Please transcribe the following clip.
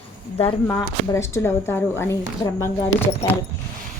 ధర్మ భ్రష్టులవుతారు అని బ్రహ్మంగారు చెప్పారు.